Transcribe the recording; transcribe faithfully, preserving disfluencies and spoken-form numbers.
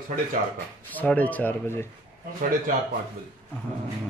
साढ़े चार का। साढ़े चार बजे। साढ़े चार पाँच बजे। हाँ।